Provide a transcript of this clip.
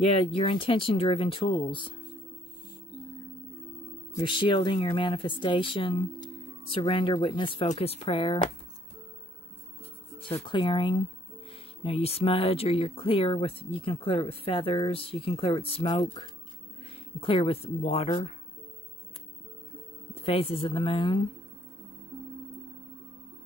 Yeah, your intention-driven tools. Your shielding, your manifestation, surrender, witness, focus, prayer. So clearing. You know, you smudge or you're clear with, you can clear it with feathers. You can clear with smoke. You can clear with water. The phases of the moon.